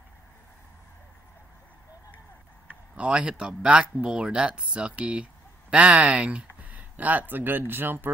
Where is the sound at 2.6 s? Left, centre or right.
Centre.